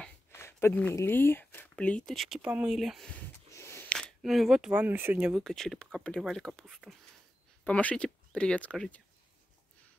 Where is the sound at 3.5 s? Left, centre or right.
Left.